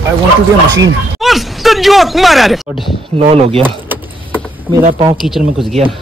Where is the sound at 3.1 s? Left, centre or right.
Centre.